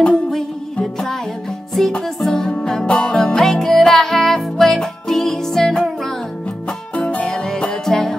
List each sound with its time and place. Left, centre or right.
1.8 s music: centre
7.0 s music: left
7.2 s music: centre